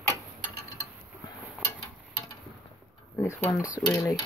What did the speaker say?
This one's really